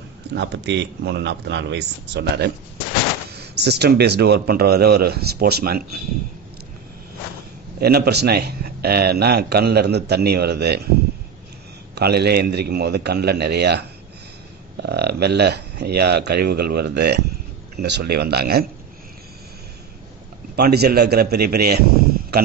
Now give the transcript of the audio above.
43 44 வயசு சொன்னார். System based work பண்ணுறவர், ஒரு ஸ்போர்ட்ஸ்மேன். என்ன பிரச்சனைனா கண்ணில் இருந்து தண்ணி வருது. காலையிலே எந்திரிக்கும் போது கண்ணில் நிறையா வெள்ளையா கழிவுகள் வருதுன்னு சொல்லி வந்தாங்க. பாண்டிச்சேரியில் இருக்கிற பெரிய பெரிய கண்